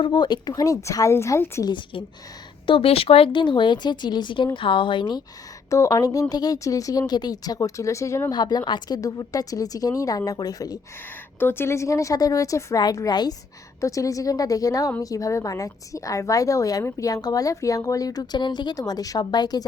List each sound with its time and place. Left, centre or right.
0.0 s speech: left
0.5 s a woman's voice: left
1.7 s a woman's voice: left
3.3 s speech: left
4.5 s a woman's voice: left
5.7 s speech: left
8.3 s speech: left
9.0 s speech: left
11.3 s a woman's voice: left
13.1 s speech: left
13.8 s speech: left